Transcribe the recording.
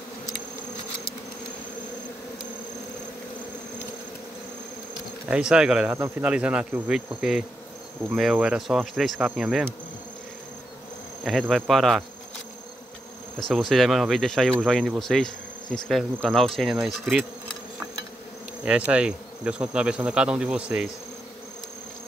É isso aí, galera. Já estamos finalizando aqui o vídeo porque o mel era só umas 3 capinhas mesmo. E a gente vai parar. Peço a vocês aí mais uma vez, deixar aí o joinha de vocês. Se inscreve no canal se ainda não é inscrito. E é isso aí. Deus continue abençoando a cada um de vocês.